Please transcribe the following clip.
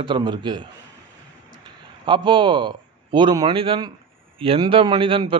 நட்சத்திரம் இருக்குது. அப்போது ஒரு மனிதன், எந்த மனிதன்